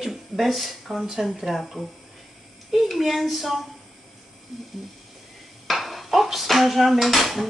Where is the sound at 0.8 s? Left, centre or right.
Centre.